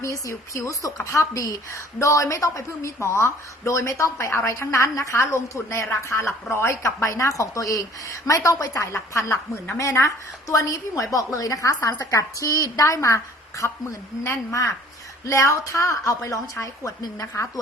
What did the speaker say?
มีสิวผิวสุขภาพดี โดยไม่ต้องไปพึ่งมีดหมอ โดยไม่ต้องไปอะไรทั้งนั้นนะคะ ลงทุนในราคาหลักร้อยกับใบหน้าของตัวเอง ไม่ต้องไปจ่ายหลักพันหลักหมื่นนะแม่นะ ตัวนี้พี่หมวยบอกเลยนะคะ สารสกัดที่ได้มาคับหมื่นแน่นมาก แล้วถ้าเอาไปลองใช้ขวดหนึ่งนะคะตัว